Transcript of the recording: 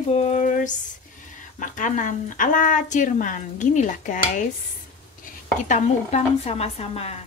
Bos, makanan ala Jerman. Ginilah guys. Kita mukbang sama-sama.